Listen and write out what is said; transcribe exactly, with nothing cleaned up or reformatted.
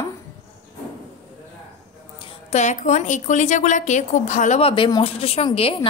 তো এখন এই কলিজাগুলোকে খুব ভালোভাবে মশলাটার সঙ্গে।